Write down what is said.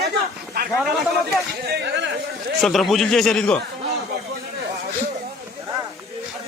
శుద్ర పూజలు చేశారు. ఇదిగో.